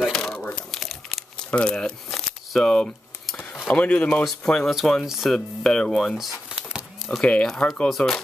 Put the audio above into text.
Like the artwork on the back. Look at that. So I'm going to do the most pointless ones to the better ones. Okay, HeartGold Soul.